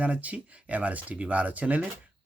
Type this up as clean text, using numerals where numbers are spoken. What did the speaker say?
জানাচ্ছি Mrs TV 12 চ্যানেলের।